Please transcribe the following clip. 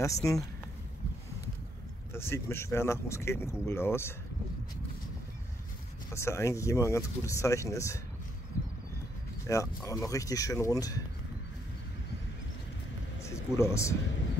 Ersten, das sieht mir schwer nach Musketenkugel aus, was ja eigentlich immer ein ganz gutes Zeichen ist. Ja, aber noch richtig schön rund. Sieht gut aus.